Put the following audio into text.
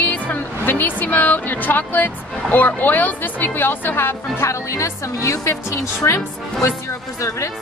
From Vinissimo, your chocolates or oils. This week we also have from Catalina some U15 shrimps with zero preservatives.